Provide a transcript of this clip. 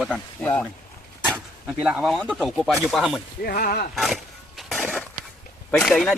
પોતાને વાંધો નહીં. અને પેલા આવા આવો ને તો ટવકો પાડજો પાહા મને. એ હા હા. પછી કઈ ના.